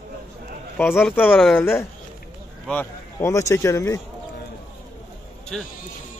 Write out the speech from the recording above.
Pazarlık da var herhalde. Var. Onu da çekelim bir.